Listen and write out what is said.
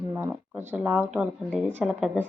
కొంచెం లావటం వాళ్ళకండి ఇది చాలా పెద్ద.